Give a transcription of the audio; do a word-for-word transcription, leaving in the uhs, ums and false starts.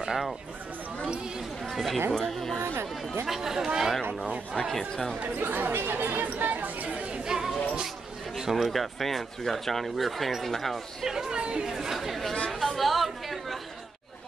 Out. The people are here. I don't know. I can't tell. So we got fans. We got Johnny Weir fans in the house. Hello, camera.